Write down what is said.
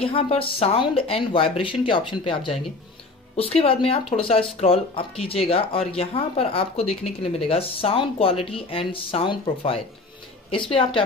यहाँ पर sound and vibration के ऑप्शन पे आप जाएंगे। उसके बाद में आप थोड़ा सा स्क्रॉल अप कीजिएगा और यहाँ पर आपको देखने के लिए मिलेगा sound quality and sound profile, इस पे आप टैप।